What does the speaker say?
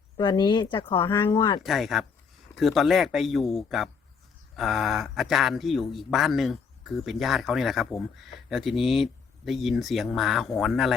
ตัวนี้จะขอ5 งวด ใช่ครับ คือตอนแรกไปอยู่กับ อาจารย์ที่อยู่อีกบ้านหนึ่งคือเป็นญาติเขาเนี่ยแหละครับผม แล้วทีนี้ได้ยินเสียงหมาหอนอะไร